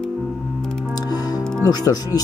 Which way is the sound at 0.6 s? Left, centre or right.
Centre.